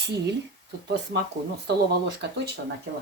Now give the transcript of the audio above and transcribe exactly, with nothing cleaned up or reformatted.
Сіль, тут по смаку, ну, столова ложка точно на кілограм.